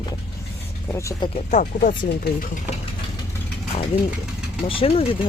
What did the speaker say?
Коротше, таке. Так, куди це він поїхав? А, він машину відганяє.